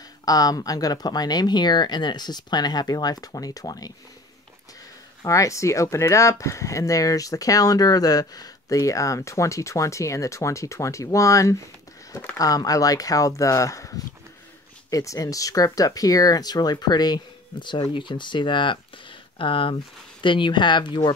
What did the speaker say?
I'm going to put my name here, and then it says Plan a Happy Life 2020. All right, so you open it up, and there's the calendar, the 2020 and the 2021. I like how it's in script up here. It's really pretty, and so you can see that. Then you have your